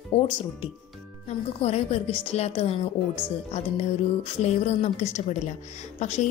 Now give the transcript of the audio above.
Oats റൊട്ടി. നമുക്ക് കുറേ പേർക്ക് ഇഷ്ടമില്ലാത്തതാണ് ഓട്സ്. അതിന്റെ ഒരു ഫ്ലേവറൊന്നും നമുക്ക് ഇഷ്ടപ്പെടില്ല. പക്ഷേ ഈ